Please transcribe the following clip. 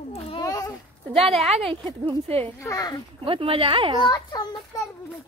तो जा रहे, आ गई खेत घूम से। बहुत मजा आया।